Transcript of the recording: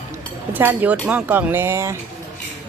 คุณชาญยุทธมองกล้องแน่